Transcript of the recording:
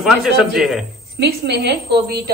कौन सी सब्जी है? मिक्स में है, गोभी।